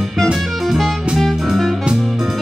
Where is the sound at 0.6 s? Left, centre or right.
Centre.